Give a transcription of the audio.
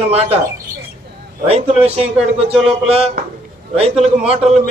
మాట. రైతుల విషయం కాడికి వచ్చే లోపల రైతులకు మోటార్లు.